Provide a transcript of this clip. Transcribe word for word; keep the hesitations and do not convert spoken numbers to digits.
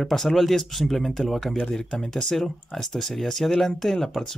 Pasarlo al diez, pues simplemente lo va a cambiar directamente a cero. A esto sería hacia adelante, la parte